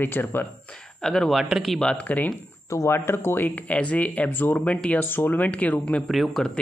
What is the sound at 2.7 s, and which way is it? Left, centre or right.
Speech, left.